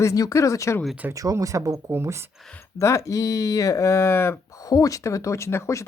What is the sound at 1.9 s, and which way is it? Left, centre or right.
Speech, right.